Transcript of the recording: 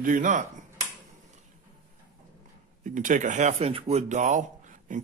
Do not. You can take a half-inch wood dowel and